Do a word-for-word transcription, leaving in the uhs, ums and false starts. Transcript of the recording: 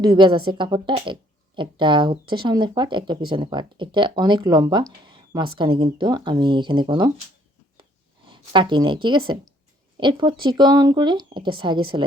দুই বাজ আছে কাপড়টা, একটা হচ্ছে সামনের পার্ট, একটা পিছনের পার্ট। এটা অনেক লম্বা, মাঝখানে কিন্তু আমি এখানে কোনো কাটি নেই, ঠিক আছে। এরপর চিকন করে একটা সাইডে সেলাই।